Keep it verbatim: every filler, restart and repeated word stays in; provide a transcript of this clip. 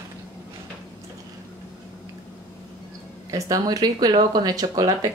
Está muy rico y luego con el chocolate.